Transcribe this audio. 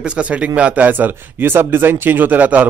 इसका सेटिंग में आता है सर। ये सब डिजाइन चेंज होते रहता है।